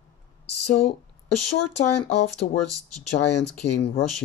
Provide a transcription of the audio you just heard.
So a short time afterwards the giant came rushing.